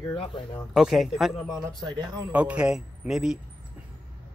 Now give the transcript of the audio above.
Figure it out right now. Okay. If they put them on upside down. Okay, maybe.